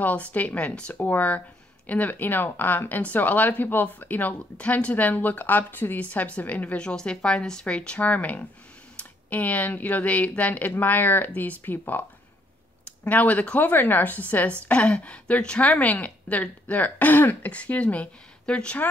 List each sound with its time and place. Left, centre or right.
0.0 s speech: left
6.8 s speech: centre; by 17.5 s left
17.5 s speech: left